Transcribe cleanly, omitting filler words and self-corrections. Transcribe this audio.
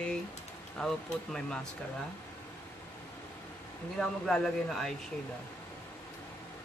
I will put my mascara. Hindi na ako maglalagay ng eyeshade ah.